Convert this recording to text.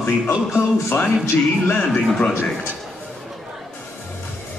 The Oppo 5G Landing Project.